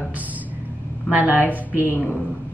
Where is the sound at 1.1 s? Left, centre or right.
Right.